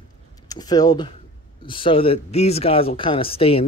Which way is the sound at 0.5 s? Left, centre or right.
Centre.